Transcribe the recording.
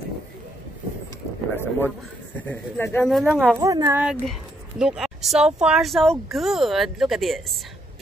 Nasa mood. Nag-ano lang ako, look up. So far, so good. Look at this.